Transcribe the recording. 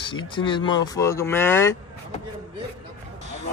Seats in this motherfucker, man.